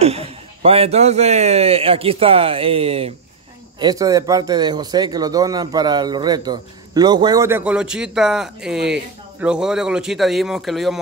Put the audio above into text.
Pues entonces, aquí está esto de parte de José, que lo donan para los retos. Los juegos de Colochita dijimos que lo íbamos